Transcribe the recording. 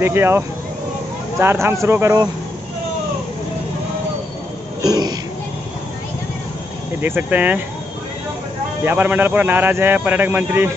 देखिए आओ, चार धाम शुरू करो। ये देख सकते हैं व्यापार मंडल पूरा नाराज है, पर्यटक मंत्री।